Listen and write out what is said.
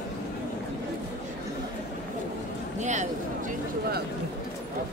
Не, чувак.